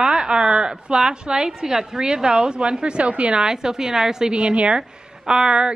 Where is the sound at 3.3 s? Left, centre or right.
Right.